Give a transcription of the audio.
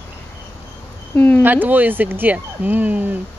А твой язык где?